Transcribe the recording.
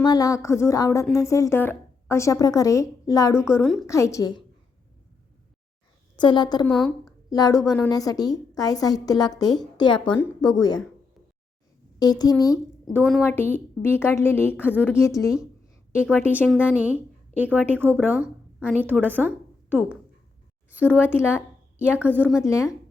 तुम्हाला खजूर आवडत नसेल तर अशा प्रकारे लाडू करून खायचे. चला तर मग लाडू बनवण्यासाठी काय साहित्य लागते ते आपण बघूया. येथे मी 2 वाटी बी काढलेली खजूर घेतली, 1 वाटी शेंगदाणे, 1 वाटी खोबरं आणि थोडंसं तूप. सुरुवातीला या खजूरमधल्या.